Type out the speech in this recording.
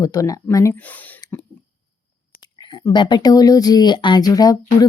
হতো না। মানে ব্যাপারটা হলো যে আজ ওরা পুরো।